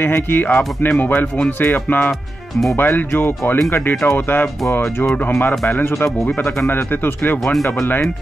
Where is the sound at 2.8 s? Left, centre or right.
Left.